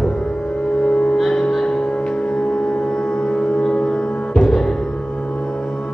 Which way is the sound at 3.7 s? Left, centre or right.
Centre.